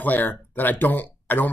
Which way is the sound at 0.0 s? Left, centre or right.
Left.